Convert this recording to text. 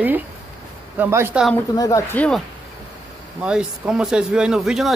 Aí, a cambagem estava muito negativa, mas como vocês viram aí no vídeo, nós